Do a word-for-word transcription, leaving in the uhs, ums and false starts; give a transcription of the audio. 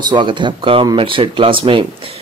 स्वागत है आपका मेडसेट क्लास में।